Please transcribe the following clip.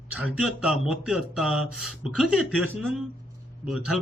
잘 되었다 못 되었다 뭐 거기에 대해서는 뭐 잘.